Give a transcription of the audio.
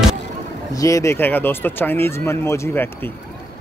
ये देखेगा दोस्तों चाइनीज मनमोजी व्यक्ति।